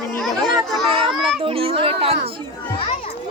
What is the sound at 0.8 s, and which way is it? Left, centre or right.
A child's voice, centre.